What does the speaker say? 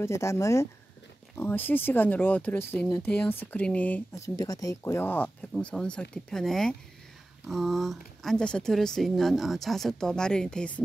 대담을 실시간으로 들을 수 있는 대형 스크린이 준비가 되어 있고요. 백궁서원석 뒤편에 앉아서 들을 수 있는 좌석도 마련이 되어 있습니다.